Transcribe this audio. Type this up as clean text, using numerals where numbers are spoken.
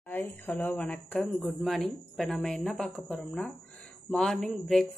Hi, hello, வணக்கம், good morning. இப்போ நம்ம என்ன பார்க்க போகிறோம்னா மார்னிங்.